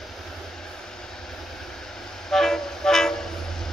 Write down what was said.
(no speech)